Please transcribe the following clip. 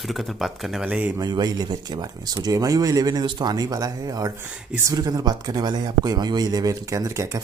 Video के अंदर बात करने वाले हैं MIUI 11 के बारे में। सो जो MIUI 11 है दोस्तों आने ही वाला है और इस वीडियो के अंदर बात करने वाले हैं आपको MIUI 11 के अंदर क्या क्या।